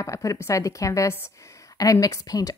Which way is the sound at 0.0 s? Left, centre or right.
Left.